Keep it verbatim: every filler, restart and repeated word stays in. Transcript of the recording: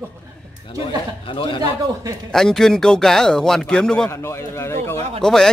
Hà Nội, Hà Nội, Hà Nội. Anh chuyên câu cá ở Hoàn Kiếm đúng không? Hà Nội là đây câu. Có phải anh?